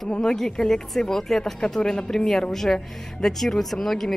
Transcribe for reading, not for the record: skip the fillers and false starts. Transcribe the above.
Многие коллекции в аутлетах, которые, например, уже датируются многими